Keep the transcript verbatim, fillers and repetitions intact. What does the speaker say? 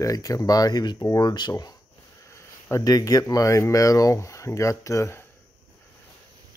Dad come by, he was bored, so I did get my metal and got the